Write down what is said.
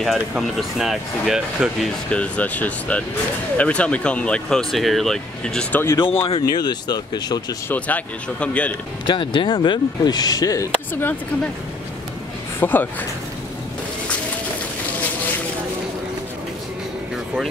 Had to come to the snacks to get cookies because that's just that. Every time we come like close to here, like you just don't, you don't want her near this stuff because she'll attack it. She'll come get it. God damn, babe. Holy shit. Just so we don't have to come back. Fuck. You recording?